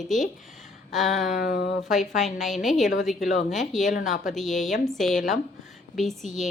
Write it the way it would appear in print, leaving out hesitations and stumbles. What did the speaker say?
5.9, 70 கிலோங்க. 7:40 AM, Salem, BCA.